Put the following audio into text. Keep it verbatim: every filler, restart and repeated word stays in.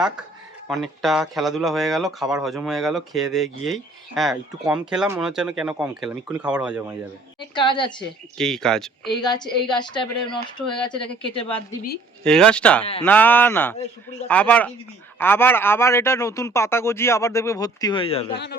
যাক, অনেকটা খেলাধুলা হয়ে গেল, খাবার হজম হয়ে গেল, খেয়ে দিয়ে গিয়েই হ্যাঁ একটু কম খেলাম, মনে হচ্ছে না কেন কম খেলাম, এক্ষুনি খাবার হজম হয়ে যাবে। অনেক কাজ আছে। কি কাজ? এই গাছ, এই গাছটা এবারে নষ্ট হয়ে গেছে, এটাকে কেটে বাদ দিবি। এই গাছটা? হ্যাঁ। না না, আবার আবার আবার এটা নতুন পাতা গজিয়ে আবার দেখবে ভর্তি হয়ে যাবে।